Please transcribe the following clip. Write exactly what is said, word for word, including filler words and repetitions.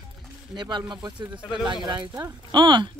नेपालमा बसे जस्तो लागिरहेछ। अँ।